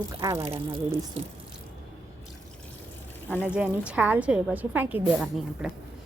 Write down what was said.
આ વાળામાં વેડીશું અને જે એની છાલ છે એ પછી ફેંકી દેવાની આપણે.